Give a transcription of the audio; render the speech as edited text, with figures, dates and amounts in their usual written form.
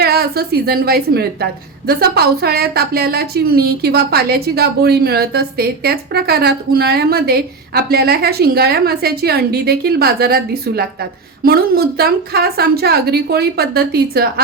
असं season wise मिळतात. जसं पावसाळ्यात आपल्याला चिमणी किंवा पाल्याची गाबोळी मिळत असते, त्याच प्रकारात उन्हाळ्यामध्ये आपल्याला ह्या शिंगाळ्या माशाची अंडी देखील बाजारात दिसू लागतात. म्हणून मुद्दाम खास आमच्या आगरी कोळी पद्धतीचं.